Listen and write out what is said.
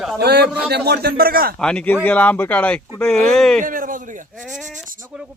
मोडतेन बरं का. आणि किती गेला आंब काढाय कुठे? कॅमेरा बाजूला घ्या.